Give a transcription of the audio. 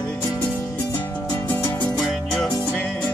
When you're